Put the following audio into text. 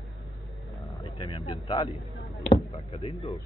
ai temi ambientali, quello che sta accadendo.